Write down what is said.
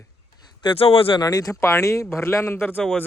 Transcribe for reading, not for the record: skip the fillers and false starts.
त्याचं वजन आणि इथे पाणी भरल्यानंतरचं वजन.